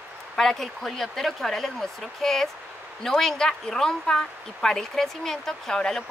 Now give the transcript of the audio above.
Para que el coleóptero, que ahora les muestro qué es, no venga y rompa y pare el crecimiento, que ahora lo